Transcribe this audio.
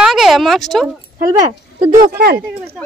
कहाँ गया मास्क तो? खेलबे तो दो खेल।